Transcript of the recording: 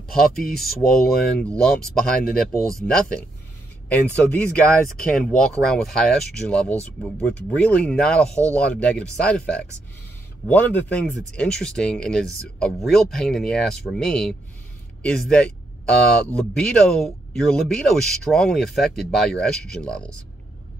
Puffy, swollen, lumps behind the nipples, nothing. And so these guys can walk around with high estrogen levels with really not a whole lot of negative side effects. One of the things that's interesting and is a real pain in the ass for me is that your libido is strongly affected by your estrogen levels.